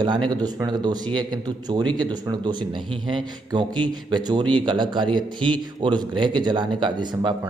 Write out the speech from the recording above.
जलाने के दुष्प्रेरण का दोषी है, किंतु चोरी के दुष्प्रेरण का दोषी नहीं है, क्योंकि वह चोरी एक अलग कार्य थी और उस गृह के जलाने का अधिसमवाय।